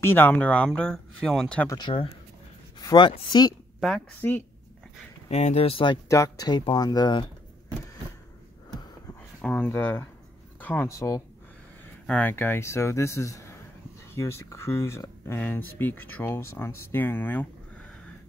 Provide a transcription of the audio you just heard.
Speedometer, fuel and temperature, front seat, back seat, and there's like duct tape on the console. Alright guys, so here's the cruise and speed controls on steering wheel.